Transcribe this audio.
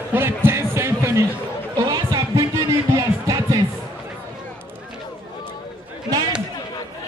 With a 10-cent finish. Owase are bringing in their starters. Nice.